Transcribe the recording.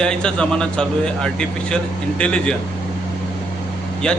AIचा जमाना चालू आहे, आर्टिफिशियल इंटेलिजन्स. या.